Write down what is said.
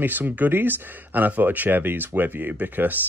Me some goodies, and I thought I'd share these with you because